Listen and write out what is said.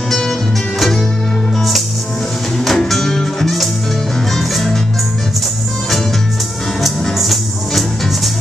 (no speech)